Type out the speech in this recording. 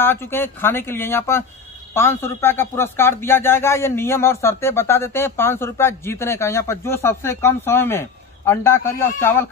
आ चुके हैं खाने के लिए। यहाँ पर 500 रुपया का पुरस्कार दिया जाएगा। ये नियम और शर्तें बता देते हैं। 500 रुपया जीतने का। यहाँ पर जो सबसे कम समय में अंडा करी और चावल।